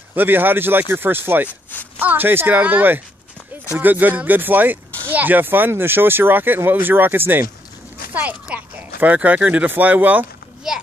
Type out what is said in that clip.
Livia, how did you like your first flight? Awesome. Chase, get out of the way. Awesome. Good flight? Yes. Did you have fun? Now show us your rocket, and what was your rocket's name? Firecracker. Firecracker, and did it fly well? Yes.